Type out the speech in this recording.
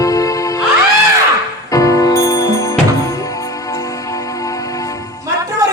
மற்றவர்.